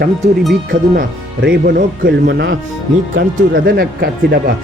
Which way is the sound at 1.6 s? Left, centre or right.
Right.